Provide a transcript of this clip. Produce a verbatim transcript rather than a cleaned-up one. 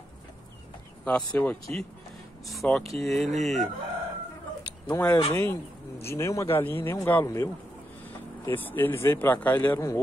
Nasceu aqui, só que ele não é nem de nenhuma galinha, nem um galo meu. Esse, ele veio pra cá, ele era um